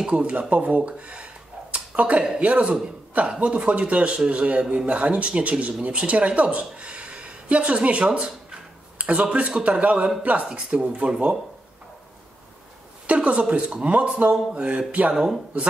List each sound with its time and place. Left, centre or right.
0.0 s a man's voice: right
1.7 s a sound: right
2.4 s a man's voice: right
6.6 s a sound: right
9.5 s speech: right
13.0 s a man's voice: right